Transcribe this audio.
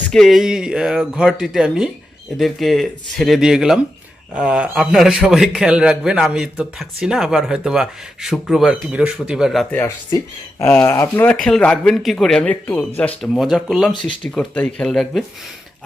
আজকে এই ঘরটিতে আমি এদেরকে ছেড়ে দিয়ে গেলাম। আপনারা সবাই খেয়াল রাখবেন, আমি তো থাকছি না, আবার হয়তোবা শুক্রবার কি বৃহস্পতিবার রাতে আসছি। আপনারা খেয়াল রাখবেন কি করে, আমি একটু জাস্ট মজা করলাম, সৃষ্টিকর্তাই খেয়াল রাখবে।